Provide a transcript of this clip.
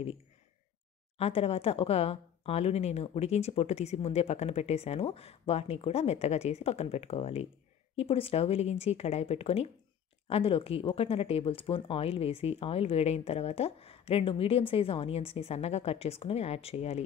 ఆ తర్వాత ఒక ఆలుని నేను ఉడికించి పొట్టు తీసి ముందే పక్కన పెట్టేశాను. వాటిని కూడా మెత్తగా చేసి పక్కన పెట్టుకోవాలి. ఇప్పుడు స్టవ్ వెలిగించి కడాయి పెట్టుకొని అందులోకి 1.5 table spoon oil వేసి, ఆయిల్ వేడైన తర్వాత 2 మీడియం సైజ్ ఆనియన్స్ని సన్నగా కట్ చేసుకున్నవి యాడ్ చేయాలి.